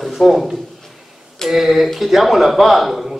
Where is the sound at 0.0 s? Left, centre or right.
Centre.